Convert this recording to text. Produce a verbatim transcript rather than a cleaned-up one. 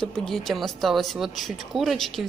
По детям осталось вот чуть курочки.